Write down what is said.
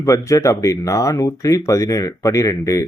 Budget அப்படின்னா 112.